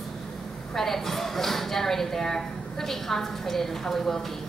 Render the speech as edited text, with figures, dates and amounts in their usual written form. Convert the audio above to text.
Credits that can be generated there could be concentrated and probably will be.